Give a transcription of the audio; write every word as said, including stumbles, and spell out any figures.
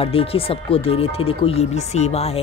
और देखिए सबको दे रहे थे, देखो ये भी सेवा है।